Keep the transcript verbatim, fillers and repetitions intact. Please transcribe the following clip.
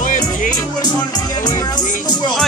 O M G. You wouldn't want to be anywhere else in the world.